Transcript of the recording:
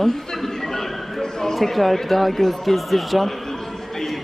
Tekrar bir daha göz gezdireceğim.